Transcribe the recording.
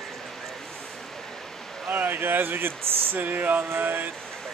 Alright guys, we could sit here all night.